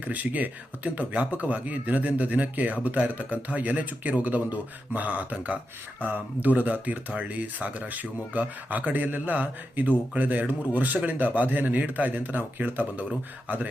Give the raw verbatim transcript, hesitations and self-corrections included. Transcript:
ಕೃಷಿಗೆ ಅತ್ಯಂತ ವ್ಯಾಪಕವಾಗಿ ದಿನದಿಂದ ದಿನಕ್ಕೆ ಹಬ್ಬುತ್ತಾ ಇರತಕ್ಕಂತಹ ಎಲೆ ಚುಕ್ಕೆ ರೋಗದ ಒಂದು ಮಹಾ ಆತಂಕ. ಆ, ದೂರದ ತೀರ್ಥಹಳ್ಳಿ, ಸಾಗರ, ಶಿವಮೊಗ್ಗ ಆ ಕಡೆಯಲ್ಲೆಲ್ಲ ಇದು ಕಳೆದ ಎರಡು ಮೂರು ವರ್ಷಗಳಿಂದ ಬಾಧೆಯನ್ನು ನೀಡ್ತಾ ಇದೆ ಅಂತ ನಾವು ಕೇಳ್ತಾ ಬಂದವರು. ಆದರೆ.